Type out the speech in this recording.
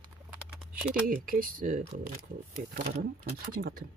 CD 케이스 들어가는 그런 사진 같은.